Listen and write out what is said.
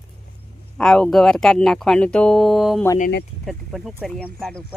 આવું ગવાર કાઢી નાખવાનું તો મને નથી થતું, પણ શું કરીએ, એમ કાઢવું.